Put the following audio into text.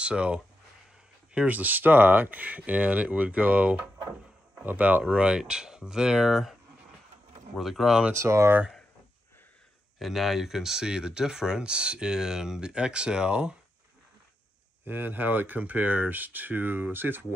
So here's the stock, and it would go about right there where the grommets are. And now you can see the difference in the XL and how it compares to, see, it's